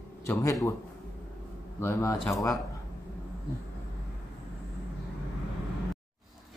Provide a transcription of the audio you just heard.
Chấm hết luôn. Rồi mà chào các bác.